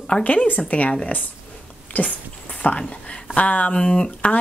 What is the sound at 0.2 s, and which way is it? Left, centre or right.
Speech, left.